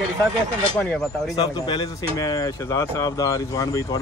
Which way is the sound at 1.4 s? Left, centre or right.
Centre.